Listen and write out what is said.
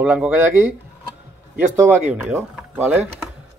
Blanco que hay aquí, y esto va aquí unido, ¿vale?